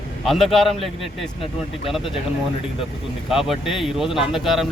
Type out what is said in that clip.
అంధకారం లేక నెట్టేసినటువంటి ఘనత జగన్మోహన్ రెడ్డికి దక్కుతుంది. కాబట్టి ఈ రోజున అంధకారం.